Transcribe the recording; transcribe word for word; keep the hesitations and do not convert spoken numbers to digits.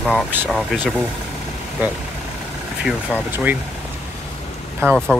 Marks are visible, but few and far between. Power fold.